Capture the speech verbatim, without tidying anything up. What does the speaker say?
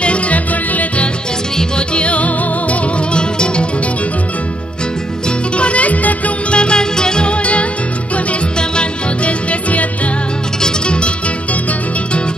Letra por letra te escribo yo. Con esta pluma manchadora, con esta mano desgraciada.